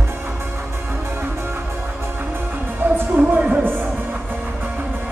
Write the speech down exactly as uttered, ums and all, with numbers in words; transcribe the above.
Old school ravers.